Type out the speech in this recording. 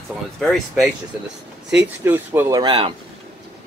And it's very spacious, and the seats do swivel around.